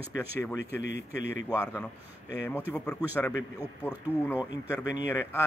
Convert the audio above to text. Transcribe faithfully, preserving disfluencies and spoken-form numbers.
Spiacevoli che li, che li riguardano. Eh, motivo per cui sarebbe opportuno intervenire.